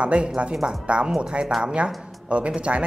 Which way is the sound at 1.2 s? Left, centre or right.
Right.